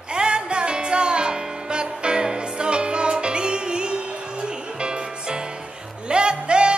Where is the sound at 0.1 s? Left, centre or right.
Right.